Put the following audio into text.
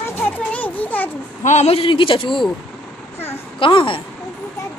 चाचू नहीं, की चाचू। हाँ, मोई चाचू की चाचू। हाँ। कहाँ है?